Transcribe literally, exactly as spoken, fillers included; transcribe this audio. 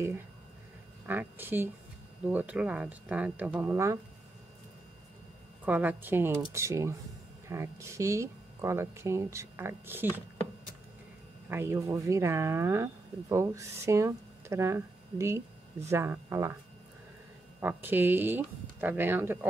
Aqui do outro lado, tá? Então, vamos lá. Cola quente aqui, cola quente aqui. Aí, eu vou virar, vou centralizar, olha lá. Ok, tá vendo?